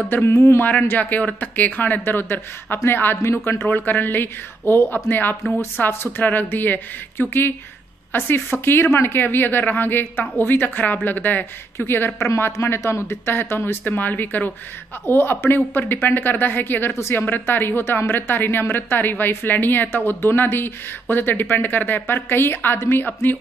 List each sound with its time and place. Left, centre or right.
0.2 s a woman's voice: left
0.7 s a woman's voice: left
3.7 s a woman's voice: left